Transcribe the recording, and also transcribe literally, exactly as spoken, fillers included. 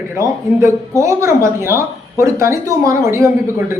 கட்டிடம். இந்த கோபுரம் பார்த்தீங்கன்னா ஒரு தனித்துவமான வடிவமைப்பு கொண்டிருக்கு.